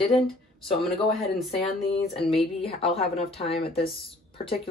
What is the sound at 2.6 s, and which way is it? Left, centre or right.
Speech, left.